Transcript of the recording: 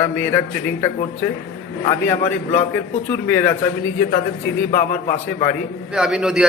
মেয়েরা ট্রেনিংটা করছে, আমি আমার এই ব্লকের প্রচুর মেয়েরা আছে, আমি নিজে তাদের চিনি বা আমার পাশে বাড়ি। আমি নদিয়া।